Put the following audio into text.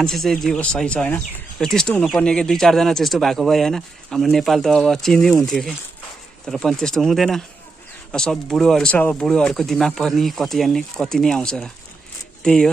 मान्छे चाहिँ जे होस् सही छ होइन। र त्यस्तो हुनुपर्ने कि दुई चारजना त्यस्तो भएको भए होइन हाम्रो नेपाल त अब चेन्जै हुन्थ्यो कि, तर पनि त्यस्तो हुँदैन। सब बुढोहरू छ, अब बुढोहरूको दिमाग पर्ने कति आउने कति नै आउँछ र त्यही हो।